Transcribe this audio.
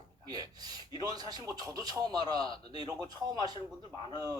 예, 이런 사실 뭐 저도 처음 알았는데 이런 거 처음 아시는 분들 많으.